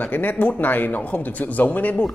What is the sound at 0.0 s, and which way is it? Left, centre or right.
A man's voice, left.